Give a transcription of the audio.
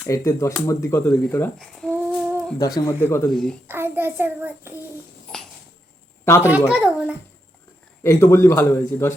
এতে 10-এর মধ্যে কত দিবি তোরা? 10-এর মধ্যে কত দিবি? আর 10-এর মধ্যে তাড়াতাড়ি বল। দেবো না। এই তো বললি ভালো হয়েছে। 10।